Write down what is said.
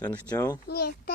Ten chciał? Nie,